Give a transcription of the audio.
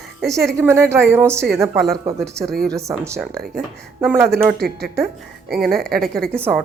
ശരിക്കും പറഞ്ഞാൽ dry roast ചെയ്യുന്ന പലർക്കും അതൊരു ചെറിയൊരു സംശയം ഉണ്ടായിരിക്കും. നമ്മളതിലോട്ടിട്ടിട്ട് ഇങ്ങനെ ഇടയ്ക്കിടയ്ക്ക്.